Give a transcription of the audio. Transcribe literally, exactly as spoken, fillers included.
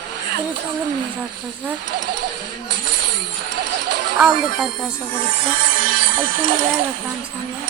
Griff alır mıyız arkadaşlar? Aldık arkadaşlar Griff'i. El Primo, gel bakalım sen de.